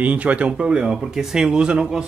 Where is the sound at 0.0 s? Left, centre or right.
Right.